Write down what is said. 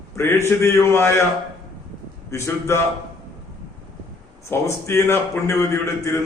പ്രേക്ഷിതയുമായ വിശുദ്ധ ഫൗസ്റ്റീന പുണ്യവതിയുടെ.